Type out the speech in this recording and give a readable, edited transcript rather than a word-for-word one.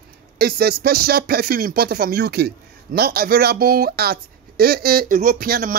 It's a special perfume imported from UK, now available at AA European.